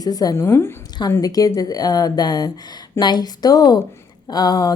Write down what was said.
చేసేసాను. అందుకే నైఫ్తో.